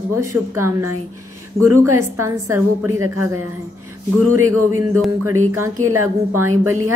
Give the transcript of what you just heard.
बहुत शुभकामनाएं। गुरु का स्थान सर्वोपरि रखा गया है। गुरु रे गोविंदो खड़े कांके लागू पाए, बलिहारी।